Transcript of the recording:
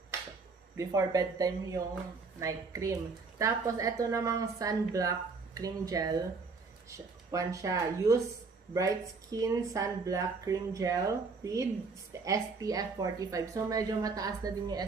Before bedtime yung night cream. Tapos, eto namang sunblock cream gel. One siya. Use Bright Skin Sunblock Cream Gel with SPF 45. So, medyo mataas na din yung